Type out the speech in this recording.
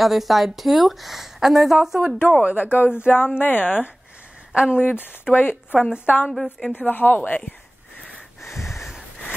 Other side too. And there's also a door that goes down there and leads straight from the sound booth into the hallway.